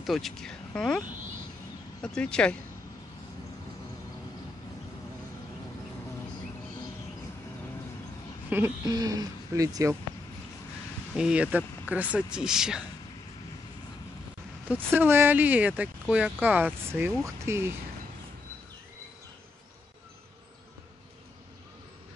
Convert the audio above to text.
Точки. А? Отвечай. Улетел. И это красотища. Тут целая аллея такой акации. Ух ты!